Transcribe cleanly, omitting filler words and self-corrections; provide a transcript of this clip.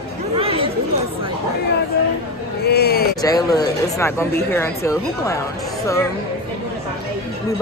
Yeah. Jayla is not gonna be here until Hookah Lounge, so we